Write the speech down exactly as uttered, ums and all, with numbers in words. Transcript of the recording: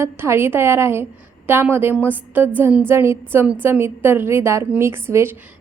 थाळी तयार आहे. त्यामध्ये मस्त झणझणीत, चमचमीत, तर्रीदार मिक्स व्हेज.